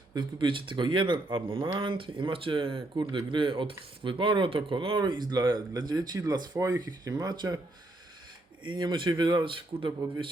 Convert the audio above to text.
Wy kupujecie tylko jeden abonament i macie, kurde, gry od wyboru do koloru i dla dzieci, dla swoich, jeśli macie. I nie musicie wydawać, kurde, po 200.